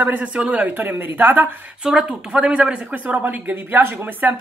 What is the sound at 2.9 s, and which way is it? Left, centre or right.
Speech, right.